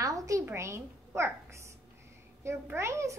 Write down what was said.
How the brain works. Your brain is